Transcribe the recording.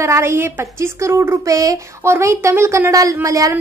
आ रही है 25 करोड़ रुपए। और वहीं तमिल, कन्नड़ा, मलयालम।